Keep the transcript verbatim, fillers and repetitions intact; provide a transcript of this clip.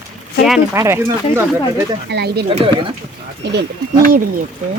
ಯಾನೆ ಪಾಡ್ವೆ. ಅಲ್ಲ, ಇದೆ ಇದೆ ನೀರು.